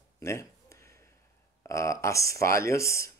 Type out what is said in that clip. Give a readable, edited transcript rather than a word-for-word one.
né? As falhas.